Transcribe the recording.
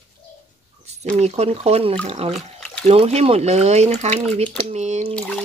จะมีข้นๆนะคะ เอาลงให้หมดเลยนะคะ มีวิตามิน B